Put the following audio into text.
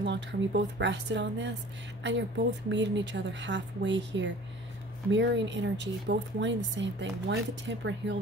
Long term. You both rested on this, and you're both meeting each other halfway here. Mirroring energy, both wanting the same thing, wanting to temper and heal.